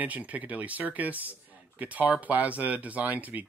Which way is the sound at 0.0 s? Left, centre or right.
Right.